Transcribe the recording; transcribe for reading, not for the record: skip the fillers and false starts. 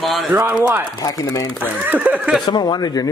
You're on what? Hacking the mainframe. If someone wanted your new